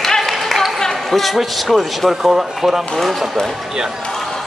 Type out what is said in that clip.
Which school did she go to? Cordon Bleu or something? Yeah.